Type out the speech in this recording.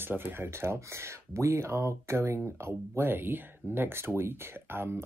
Lovely hotel. We are going away next week.